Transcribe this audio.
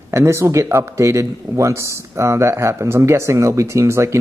And this will get updated once that happens. I'm guessing there'll be teams like,